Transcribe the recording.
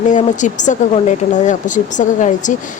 പിന്നെ നമ്മൾ ചിപ്സൊക്കെ കൊണ്ടുപോയിട്ടുണ്ടായിരുന്നു. അപ്പോൾ ചിപ്സൊക്കെ കഴിച്ച്.